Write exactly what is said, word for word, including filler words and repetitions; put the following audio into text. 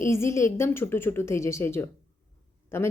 Easily એકદમ છૂટું છૂટું થઈ જશે. જો તમે.